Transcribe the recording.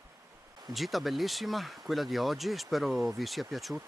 Gita bellissima quella di oggi, spero vi sia piaciuta.